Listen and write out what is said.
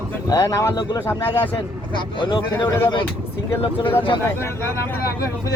হ্যাঁ, নামার লোকগুলো সামনে আগে আসেন, ওই লোক ছেড়ে উঠে যাবে, সিঙ্গেল লোক চলে যান সামনে।